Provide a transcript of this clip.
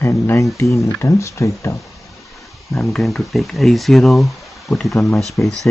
And 90 Newton straight down. I'm going to take A0, put it on my space.